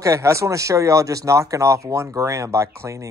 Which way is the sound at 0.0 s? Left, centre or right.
Right.